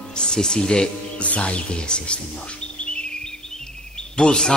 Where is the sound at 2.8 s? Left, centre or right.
Left.